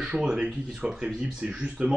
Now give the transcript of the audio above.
Chose avec lui qui soit prévisible, c'est justement